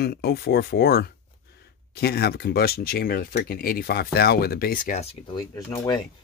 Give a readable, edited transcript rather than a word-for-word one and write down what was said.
044 can't have a combustion chamber with freaking 85 thou with a base gasket delete. There's no way.